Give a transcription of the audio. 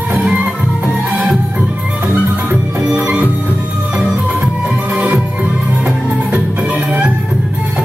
(no speech)